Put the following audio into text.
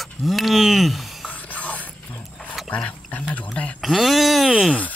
Cả nào, đang ra chuẩn đây.